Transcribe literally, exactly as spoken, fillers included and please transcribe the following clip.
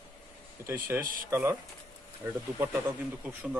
এটাই শেষ কালার। আর এটা দুপাট্টাটাও কিন্তু খুব সুন্দর।